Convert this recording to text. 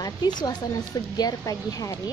Menikmati suasana segar pagi hari.